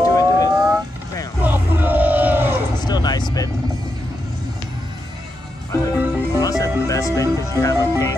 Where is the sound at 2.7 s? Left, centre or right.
Centre.